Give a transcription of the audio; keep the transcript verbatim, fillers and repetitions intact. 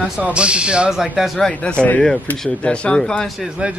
I saw a bunch of shit. I was like, that's right. That's it. Oh yeah, appreciate that. That Sean Khan shit is legendary.